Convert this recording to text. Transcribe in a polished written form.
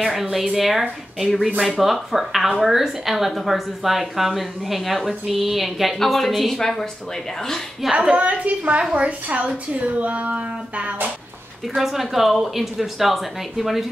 And lay there, maybe read my book for hours and let the horses like come and hang out with me and get used to me. I want to teach my horse to lay down. Yeah, I want to teach my horse how to bow. The girls want to go into their stalls at night. They want to do